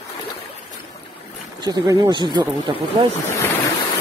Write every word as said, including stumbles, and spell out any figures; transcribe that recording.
Честно говоря, не очень здорово вот так вот лазить.